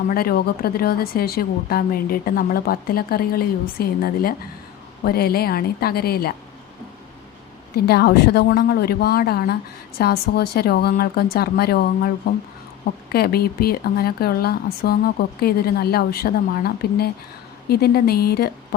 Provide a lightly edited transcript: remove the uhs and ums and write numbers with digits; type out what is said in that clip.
നമ്മുടെ രോഗപ്രതിരോധ ശേഷി കൂട്ടാൻ വേണ്ടിയിട്ട് നമ്മൾ പത്തിലക്കറികൾ യൂസ് ചെയ്യുന്നതിൽ ഒരിലയാണ് ഈ തകരയില. ഇതിൻ്റെ ഔഷധ ഗുണങ്ങൾ ഒരുപാടാണ്. ശ്വാസകോശ രോഗങ്ങൾക്കും ചർമ്മ രോഗങ്ങൾക്കും ഒക്കെ, BP അങ്ങനെയൊക്കെയുള്ള അസുഖങ്ങൾക്കൊക്കെ ഇതൊരു നല്ല ഔഷധമാണ്. പിന്നെ ഇതിൻ്റെ നീര്.